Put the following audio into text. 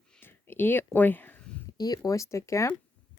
І ось таке.